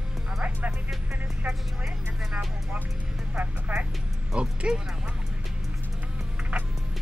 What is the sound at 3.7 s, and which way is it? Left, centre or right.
Speech, right.